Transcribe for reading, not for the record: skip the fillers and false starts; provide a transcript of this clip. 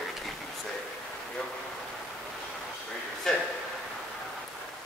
Keep him safe. Yep. Ranger, sit.